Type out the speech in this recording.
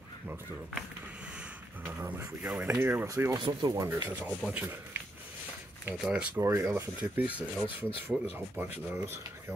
Most of them. If we go in here, we'll see all sorts of wonders. There's a whole bunch of Dioscorea elephantipes, the elephant's foot. There's a whole bunch of those.